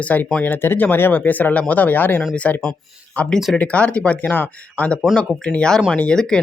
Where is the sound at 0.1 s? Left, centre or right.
Left.